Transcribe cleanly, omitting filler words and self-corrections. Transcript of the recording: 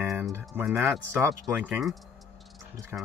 And when that stops blinking, just kind